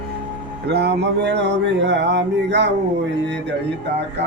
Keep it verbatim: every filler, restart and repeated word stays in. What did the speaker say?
राम वेळोवेळा आम्ही गाऊ दळिता.